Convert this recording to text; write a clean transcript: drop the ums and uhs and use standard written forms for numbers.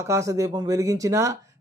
ఆకాశదీపం వెలిగించినా.